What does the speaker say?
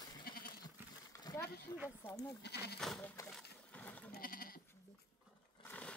Ya bu şey de.